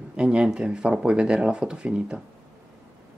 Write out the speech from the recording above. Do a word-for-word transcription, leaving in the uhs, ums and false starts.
E niente, vi farò poi vedere la foto finita.